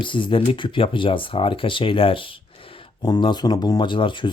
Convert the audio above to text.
Sizlerle küp yapacağız. Harika şeyler. Ondan sonra bulmacalar çözeceğiz.